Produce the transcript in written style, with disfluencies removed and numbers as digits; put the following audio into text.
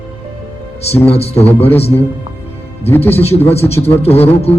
17 березня 2024 року.